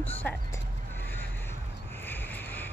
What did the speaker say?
Set.